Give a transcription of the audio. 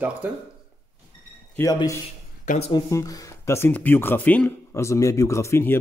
Dachte. Hier habe ich ganz unten, das sind Biografien, also mehr Biografien. Hier.